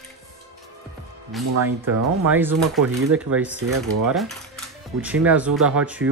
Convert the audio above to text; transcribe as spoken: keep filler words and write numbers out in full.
Vamos lá então, mais uma corrida que vai ser agora. O time azul da Hot Wheels.